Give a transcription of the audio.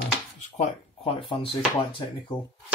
It's quite fancy, quite technical.